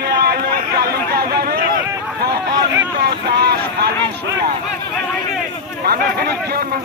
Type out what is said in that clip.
Kalika Mohanta Das Kali. Manusini.